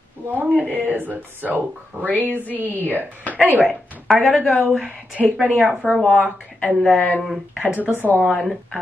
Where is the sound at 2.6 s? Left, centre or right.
Right.